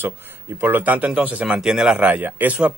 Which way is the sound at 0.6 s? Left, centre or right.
Right.